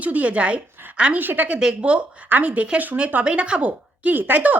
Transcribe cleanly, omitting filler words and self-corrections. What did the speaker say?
দিয়ে যায়, আমি সেটাকে দেখব, আমি দেখে শুনে তবেই না খাবো, কি তাই তো?